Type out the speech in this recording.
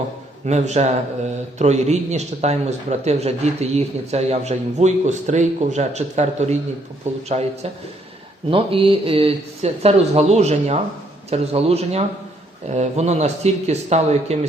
Ми вже троєрідні, считаємось, брати, вже діти їхні, це я вже їм вуйко, стрийко, вже четверторідні, виходить. Ну і це розгалуження, воно настільки стало якимось.